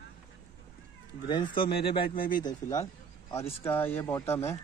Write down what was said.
Grains तो मेरे bat में भी थे फिलहाल। और इसका ये बॉटम है।